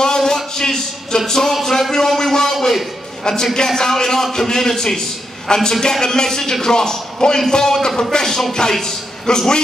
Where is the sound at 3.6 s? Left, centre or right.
Centre.